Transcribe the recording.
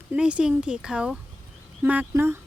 ในสิ่งที่เขา มักเนาะ